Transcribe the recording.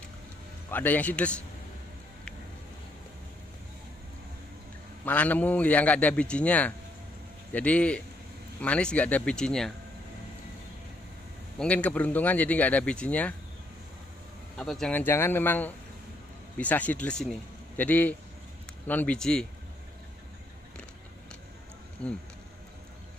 Kok ada yang seedless? Malah nemu yang nggak ada bijinya. Jadi manis nggak ada bijinya. Mungkin keberuntungan jadi nggak ada bijinya. Atau jangan-jangan memang bisa seedless ini. Jadi non biji.